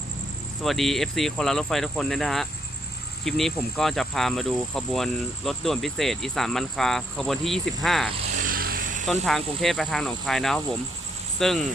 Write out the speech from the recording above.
สวัสดี FC คนรักรถไฟทุกคนนะฮะ คลิปนี้ผมก็จะพามาดูขบวนรถด่วนพิเศษอีสานมันคาขบวนที่ 25 ต้นทางกรุงเทพไปทางหนองคายนะครับผม ซึ่ง